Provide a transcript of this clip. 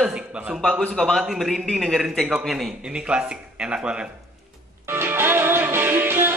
Asik banget. Sumpah gue suka banget nih, merinding dengerin cengkoknya nih. Ini klasik, enak banget.